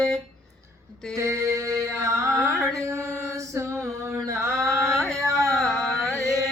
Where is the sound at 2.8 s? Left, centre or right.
Right.